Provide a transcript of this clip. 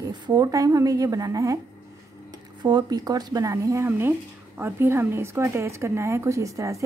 4 time हमें ये बनाना है, 4 पीकॉट्स बनाने हैं हमने और फिर हमने इसको अटैच करना है कुछ इस तरह से।